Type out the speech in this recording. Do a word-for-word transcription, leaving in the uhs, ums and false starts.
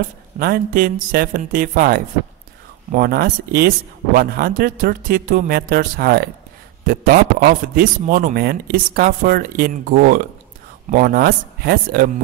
nineteen seventy-five. Monas is one hundred thirty-two meters high. The top of this monument is covered in gold. Monas has a